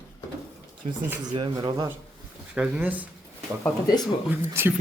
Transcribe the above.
Kimsiniz siz ya? Merhabalar. Hoş geldiniz. Patates mi?